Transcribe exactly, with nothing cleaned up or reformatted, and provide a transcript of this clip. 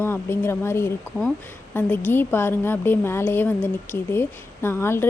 அப்படிங்கிற மாதிரி இருக்கும். அந்த கீ பாருங்கள், அப்படியே மேலேயே வந்து நிற்கிது. நான் ஆல்ரெடி.